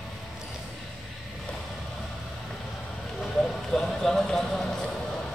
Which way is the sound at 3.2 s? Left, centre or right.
Centre.